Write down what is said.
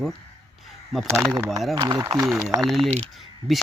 मा फलेको भएर मैले ती अलिअलि 20।